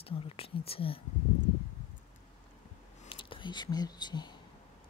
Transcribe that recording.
Rocznicę Twojej śmierci.